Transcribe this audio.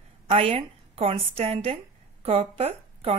Iron constantan, copper.